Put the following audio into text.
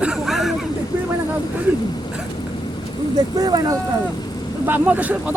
দেখতেই পাই না কাউকে, করবি কি? তুই দেখতেই পাই না কারো। তোর বাপ মা তোর সাথে কথা।